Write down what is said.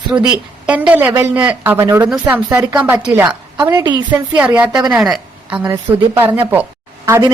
ശ്രുതി, എന്റെ ലെവലിന് അവനോടൊന്നും സംസാരിക്കാൻ പറ്റില്ല, അവന് ഡീസൻസി അറിയാത്തവനാണ്. അങ്ങനെ ശ്രുതി പറഞ്ഞപ്പോ അതിന്